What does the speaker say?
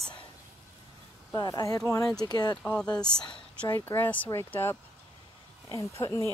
But I had wanted to get all this dried grass raked up and put in the